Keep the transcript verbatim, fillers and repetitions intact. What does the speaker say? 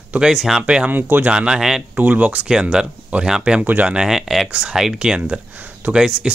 तो गाइस यहाँ पे हमको जाना है टूल बॉक्स के अंदर और यहाँ पे हमको जाना है एक्स हाइड के अंदर। तो गाइस इस